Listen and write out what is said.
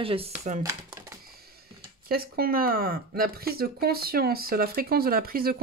Sagesse. Qu'est-ce qu'on a? La prise de conscience, la fréquence de la prise de